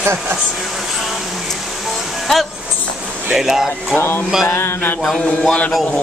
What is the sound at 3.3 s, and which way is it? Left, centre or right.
Speech, centre.